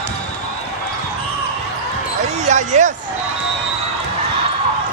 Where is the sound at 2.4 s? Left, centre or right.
Right.